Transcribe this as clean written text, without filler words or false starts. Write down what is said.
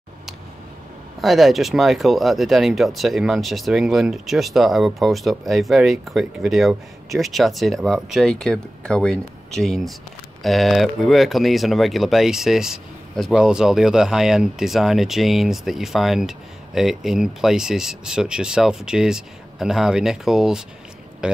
Hi there, just Michael at the Denim Doctor in Manchester, England. Just thought I would post up a very quick video just chatting about Jacob Cohen jeans. We work on these on a regular basis, as well as all the other high-end designer jeans that you find in places such as Selfridges and Harvey Nichols.